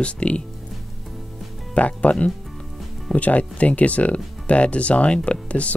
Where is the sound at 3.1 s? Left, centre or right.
Left.